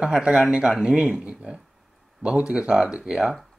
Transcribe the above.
හටගන්න එකක් නෙවෙයි මේක. භෞතික සාධකයක්.